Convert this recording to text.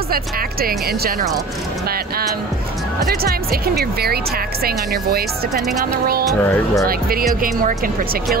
That's acting in general. But other times it can be very taxing on your voice depending on the role. Like video game work in particular.